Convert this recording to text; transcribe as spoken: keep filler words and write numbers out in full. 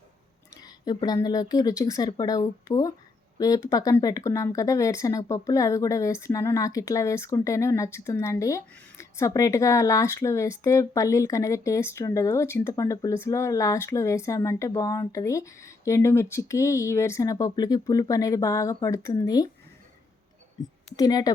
ఇప్పుడు అందులోకి రుచికి సరిపడా ఉప్పు, వేపి పక్కన పెట్టుకున్నాం కదా వేరుశనగ పప్పులు, అవి కూడా వేస్తున్నాను. నాకు ఇట్లా వేసుకుంటేనే నచ్చుతుందండి. సపరేట్గా లాస్ట్లో వేస్తే పల్లీలకి అనేది టేస్ట్ ఉండదు. చింతపండు పులుసులో లాస్ట్లో వేసామంటే బాగుంటుంది. ఎండుమిర్చికి ఈ వేరుశనగ పప్పులకి పులుపు అనేది బాగా పడుతుంది తినేటప్పుడు.